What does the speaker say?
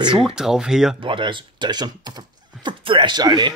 Zug drauf hier. Boah, der ist schon fresh, Alter.